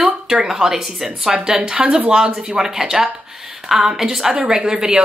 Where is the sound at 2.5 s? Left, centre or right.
Centre.